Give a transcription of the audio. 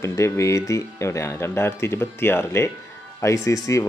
വേദി എവിടെയാണ്? 2026-ലെ ICC.